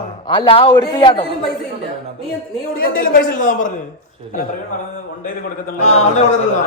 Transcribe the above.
അല്ല, ആ ഒരു ചാട്ടം. പൈസ ഇല്ല. നീ എന്തെങ്കിലും പൈസ ഇല്ല പറഞ്ഞു. ഉണ്ടേലും കൊടുക്കത്തുള്ളൂ. ആ, ഉണ്ടേ കൊടുക്കത്തുള്ളൂ.